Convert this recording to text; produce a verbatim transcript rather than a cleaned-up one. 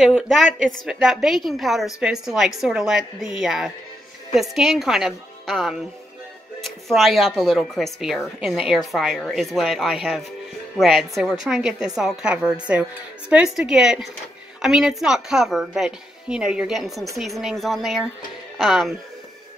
So that it's that baking powder is supposed to like sort of let the, uh, the skin kind of um, fry up a little crispier in the air fryer is what I have read. So we're trying to get this all covered. So supposed to get, I mean, it's not covered, but you know, you're getting some seasonings on there. Um,